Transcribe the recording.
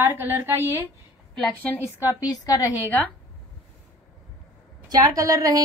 चार कलर का ये कलेक्शन इसका पीस का रहेगा, चार कलर रहेंगे।